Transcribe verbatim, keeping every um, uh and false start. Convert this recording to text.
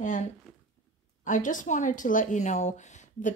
And I just wanted to let you know the